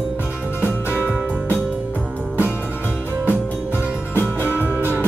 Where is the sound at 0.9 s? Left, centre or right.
Left.